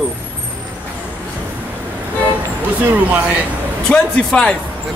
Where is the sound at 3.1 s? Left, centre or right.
Centre.